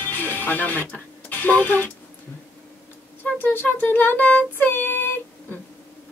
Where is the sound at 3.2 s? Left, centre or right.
Left.